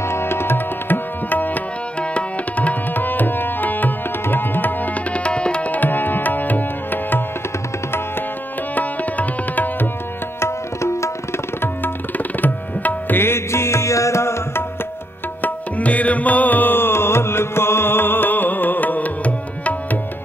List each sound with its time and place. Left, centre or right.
0.0 s tabla: left
2.0 s tabla: left
5.1 s tabla: left
5.7 s tabla: left
8.7 s tabla: left
10.4 s tabla: left
12.2 s tabla: left
13.2 s music: left
15.4 s music: left